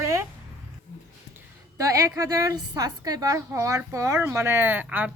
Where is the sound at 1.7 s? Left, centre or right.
Right.